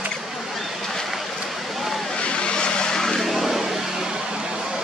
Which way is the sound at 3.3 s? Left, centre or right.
Centre.